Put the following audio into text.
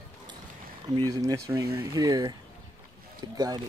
I'm using this ring right here to guide it.